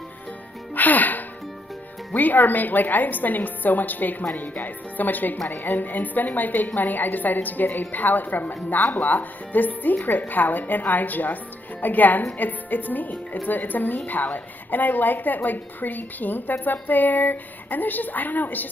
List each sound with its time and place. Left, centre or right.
0.7 s music: left
2.1 s a woman's voice: left